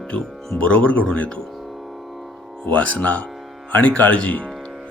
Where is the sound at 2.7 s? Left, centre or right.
Left.